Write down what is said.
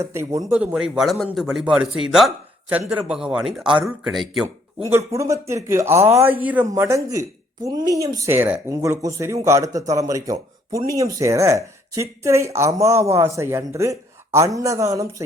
9 முறை வலம் வந்து வழிபாடு செய்தால் சந்திர பகவானின் அருள் கிடைக்கும். உங்கள் குடும்பத்திற்கு 1000 மடங்கு புண்ணியம் சேர, உங்களுக்கும் சரி உங்க அடுத்த தலைமுறைக்கும் புண்ணியம் சேர சித்திரை அமாவாசை அன்று அன்னதானம்.